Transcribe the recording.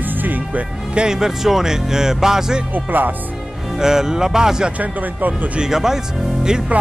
X5, che è in versione base o plus. La base ha 128 GB e il Plus.